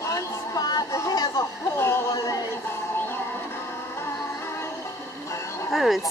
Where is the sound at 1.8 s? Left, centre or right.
Left.